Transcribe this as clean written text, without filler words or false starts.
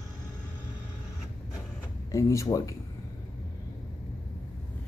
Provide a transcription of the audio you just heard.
And it's working.